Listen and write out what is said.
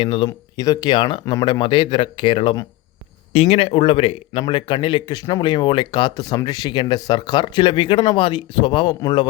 എന്നതും ഇതൊക്കെയാണ് നമ്മുടെ മതേതര കേരളം. ഇങ്ങനെ ഉള്ളവരെ നമ്മളെ കണ്ണിലെ കൃഷ്ണമണി പോലെ കാത്ത് സംരക്ഷിക്കേണ്ട സർക്കാർ ചില വിഘടനവാദി സ്വഭാവമുള്ളവർ.